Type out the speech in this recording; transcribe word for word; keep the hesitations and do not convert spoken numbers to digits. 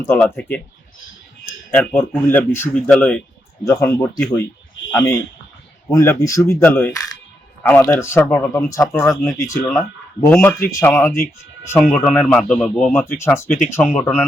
তলা থেকে। এরপর কুমিল্লা বিশ্ববিদ্যালয়ে যখন ভর্তি হই, আমি কুমিল্লা বিশ্ববিদ্যালয়ে আমাদের সর্বপ্রথম ছাত্র রাজনীতি ছিল না, বহুমাত্রিক সামাজিক সংগঠনের মাধ্যমে, বহুমাত্রিক সাংস্কৃতিক সংগঠনের।